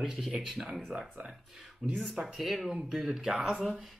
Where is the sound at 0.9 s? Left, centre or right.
Right.